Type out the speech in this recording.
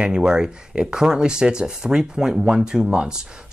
January. It currently sits at 3.12 months.